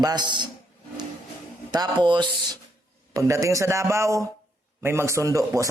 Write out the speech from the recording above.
Bus. Tapos, pagdating sa Davao, may magsundo po.